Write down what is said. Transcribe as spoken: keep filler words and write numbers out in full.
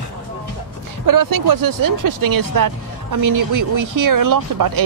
But I think what is interesting is that, I mean, we, we hear a lot about.